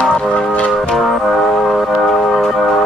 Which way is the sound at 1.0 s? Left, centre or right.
Centre.